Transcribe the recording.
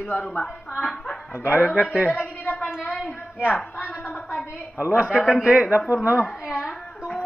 Luar rumah. Agak gati. Ada lagi di depan, eh. Ya. Sana tempat tadi. Luas kah nanti dapur, no? Ya. Tu.